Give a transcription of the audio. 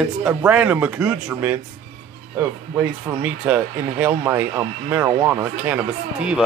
Random accoutrements of ways for me to inhale my marijuana, cannabis sativa.